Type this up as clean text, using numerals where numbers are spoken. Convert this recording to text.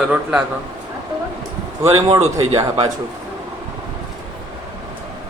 રોટલા તો વળી મોડું થઈ જાય પાછું.